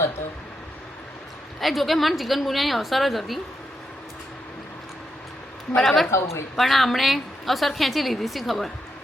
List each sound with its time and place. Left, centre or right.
1.6 s a woman's voice: centre
5.7 s a woman's voice: centre
6.1 s a woman's voice: left
6.6 s a woman's voice: centre